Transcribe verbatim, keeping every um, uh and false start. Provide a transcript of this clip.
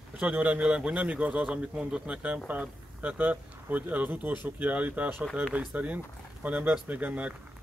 És nagyon remélem, hogy nem igaz az, amit mondott nekem pár hete, hogy ez az utolsó kiállítása tervei szerint, hanem lesz még ennek.